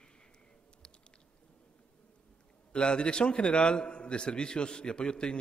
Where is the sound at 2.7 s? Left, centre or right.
Left.